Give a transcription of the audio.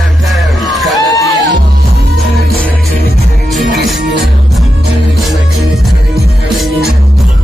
കഥ തീർന്നു.